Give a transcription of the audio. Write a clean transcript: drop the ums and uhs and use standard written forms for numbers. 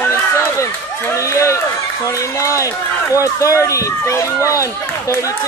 27, 28, 29, 430, 31, 32.